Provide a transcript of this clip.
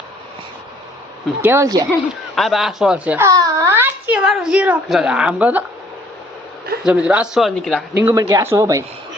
કેવલ છે આ સોલ છે. આ છે મારું ઝીરો. જો, આમ કરો તો. જો મિત્રો, આ સોલ નીકળ્યા. ડીંગુબેન કે આ સો ભાઈ.